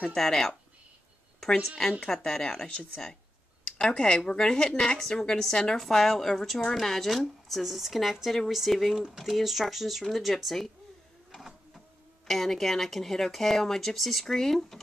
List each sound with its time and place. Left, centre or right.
0.0 s speech: centre
2.0 s speech: centre
11.3 s printer: centre
12.3 s speech: centre